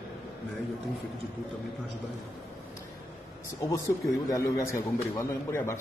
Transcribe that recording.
Né? E eu tenho feito de tudo também para ajudar ele. Όπως σε οποιοδήποτε άλλο εργασιακό περιβάλλον, δεν μπορεί να υπάρξουν.